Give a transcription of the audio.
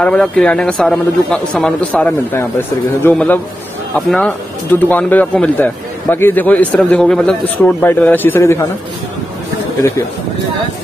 मतलब किराने का सारा मतलब जो सामान होता है सारा मिलता है यहाँ पर इस तरीके से, जो मतलब अपना जो दुकान पे आपको मिलता है। बाकी देखो इस तरफ देखोगे मतलब स्क्रोट बाइट वगैरह शीशे के दिखाना, ये देखिए।